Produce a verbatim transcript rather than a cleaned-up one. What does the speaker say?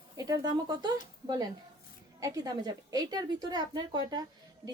এটার দামও কত বলেন? একই দামে যাবে। এইটার ভিতরে আপনার কয়টা?